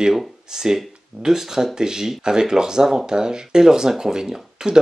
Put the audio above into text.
Ces deux stratégies avec leurs avantages et leurs inconvénients. Tout